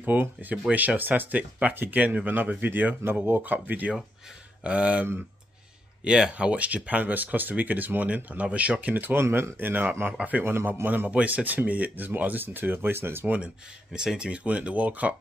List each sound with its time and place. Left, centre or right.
0.0 s speech: right
6.0 s speech: centre
10.4 s a man's voice: right
11.1 s speech: centre
13.9 s speech: centre